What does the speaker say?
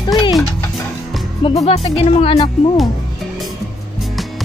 Ito eh. Mababasag din ang mga anak mo.